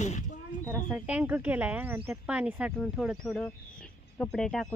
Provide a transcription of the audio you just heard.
तर असा टँक केलाय आणि त्यात पाणी साठवून थोडं थोडं कपडे टाकून.